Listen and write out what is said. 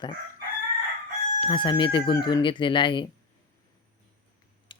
असा मी ते गुंतवून घेतलेला आहे.